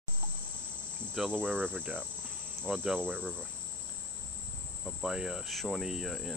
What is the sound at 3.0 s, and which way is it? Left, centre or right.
Cricket, right.